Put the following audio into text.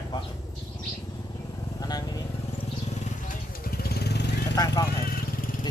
มานั่งนี่ มาตั้งกล้องให้